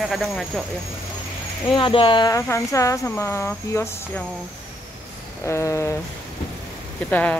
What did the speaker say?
Kadang ngaco ya. Ini ada Avanza sama Vios yang kita.